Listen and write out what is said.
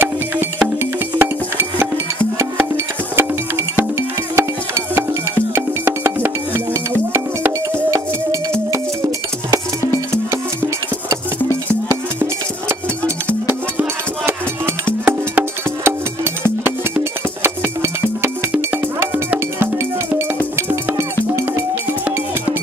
(no speech)